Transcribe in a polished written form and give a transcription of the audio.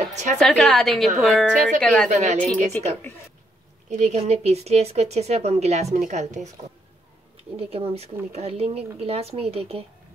अच्छा सा करा देंगे, अच्छा सा पेस्ट बना लेंगे इसका। ये देखिए हमने पीस लिया इसको अच्छे से। अब हम गिलास में निकालते हैं इसको। ये देखिए अब हम इसको निकाल लेंगे गिलास में। ये देखें।